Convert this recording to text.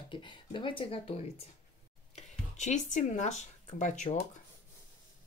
Давайте готовить. Чистим наш кабачок.